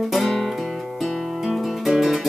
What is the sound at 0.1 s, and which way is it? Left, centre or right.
Music, centre.